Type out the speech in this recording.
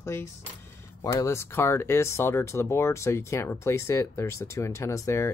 Place. Wireless card is soldered to the board, so you can't replace it. There's the two antennas there.